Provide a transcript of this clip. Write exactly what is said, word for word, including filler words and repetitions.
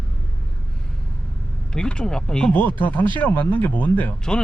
이게 좀 약간 이, 그럼 뭐 다, 당신이랑 맞는 게 뭔데요? 저는.